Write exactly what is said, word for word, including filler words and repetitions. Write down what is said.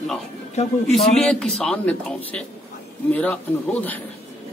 ना हो। इसलिए किसान नेताओं से मेरा अनुरोध है।